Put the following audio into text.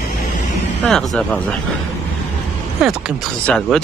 Xzar, xzar. Teqqim txezzar, wa.